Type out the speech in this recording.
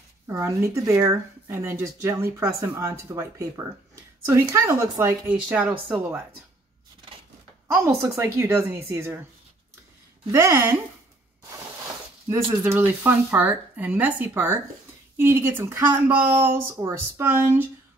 or underneath the bear, and then just gently press him onto the white paper. So he kind of looks like a shadow silhouette. Almost looks like you, doesn't he, Caesar? Then, this is the really fun part and messy part. You need to get some cotton balls or a sponge.